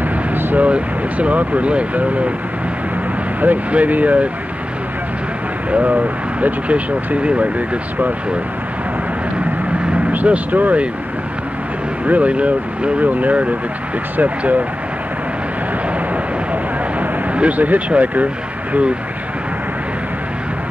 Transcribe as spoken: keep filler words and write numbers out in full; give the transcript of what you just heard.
So it's an awkward length. I don't know. I think maybe uh, uh, educational T V might be a good spot for it. There's no story, really, no, no real narrative ex except uh, there's a hitchhiker who